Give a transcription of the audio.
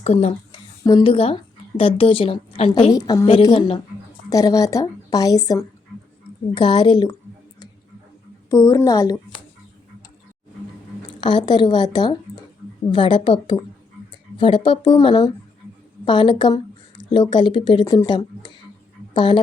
తెలుసుకుందాం. ముందుగా దద్దోజనం అంటే పెరుగన్నం, తర్వాత పాయసం, గారెలు, పూర్ణాలు, ఆ తరువాత వడపప్పు. వడపప్పు మనం పానకంలో కలిపి పెడుతుంటాం.